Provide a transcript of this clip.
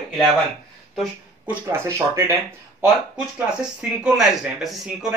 11। तो कुछ classes shorted हैं और कुछ क्लासेस सिंक्रोनाइज्ड हैं। वैसे